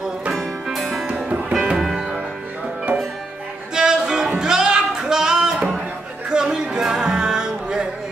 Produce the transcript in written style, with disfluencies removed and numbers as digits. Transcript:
There's a dark cloud coming down, yeah.